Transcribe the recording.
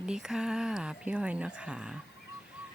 ดีค่ะ พี่อ้อยนะคะ